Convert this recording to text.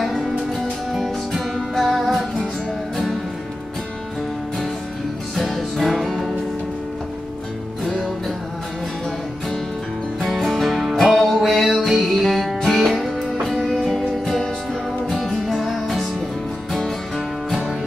Come back and tell me. If he says no, we'll run away. Oh, Willie dear, there's no need asking. For